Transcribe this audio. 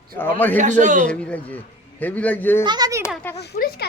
আমার হেভি লাগছে, হেভি লাগছে, হেভি লাগছে। টাকা দিয়ে দাও, টাকা পরিষ্কার।